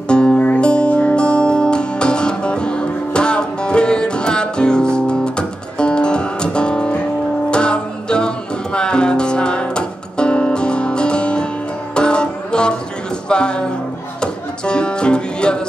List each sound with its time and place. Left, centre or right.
0.1 s music: left